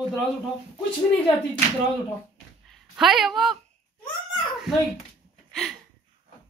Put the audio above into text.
दराज उठाओ, कुछ भी नहीं कहती थी, दराज उठाओ। हाय अब नहीं।